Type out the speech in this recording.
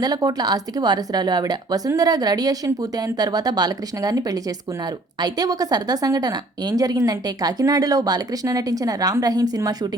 వందల కోట్ల ఆస్తికి వారసురాలు ఆవిడ. వసుంధర గ్రాడ్యుయేషన్ పూర్తి అయిన తర్వాత బాలకృష్ణ గారిని పెళ్లి చేసుకున్నారు. అయితే ఒక సరదా సంఘటన ఏం జరిగిందంటే, కాకినాడలో బాలకృష్ణ నటించిన రామ్ రహీం సినిమా షూటింగ్.